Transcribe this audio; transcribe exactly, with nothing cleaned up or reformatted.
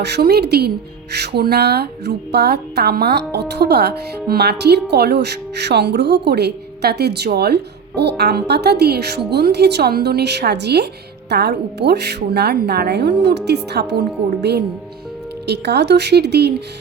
দশমীর দিন সোনা, রূপা, তামা অথবা মাটির কলস সংগ্রহ করে তাতে জল ও আমপাতা দিয়ে সুগন্ধি চন্দনে সাজিয়ে তার উপর সোনার নারায়ণ মূর্তি স্থাপন করবেন। একাদশীর দিন।